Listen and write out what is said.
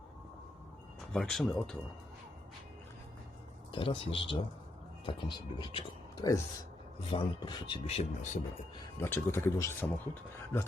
Walczymy o to. Teraz jeżdżę taką sobie bryczką. To jest van, proszę Ciebie, siedmioosobowy. Dlaczego taki duży samochód?